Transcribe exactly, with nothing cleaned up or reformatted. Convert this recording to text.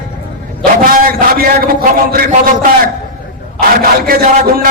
দফা এক, দাবি এক, মুখ্যমন্ত্রীর পদত্যাগ। আর কালকে যারা গুন্ডা।